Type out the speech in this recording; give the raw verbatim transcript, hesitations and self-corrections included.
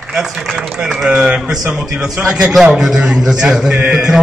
Grazie per, per questa motivazione. Anche Claudio devo ringraziare, anche... perché non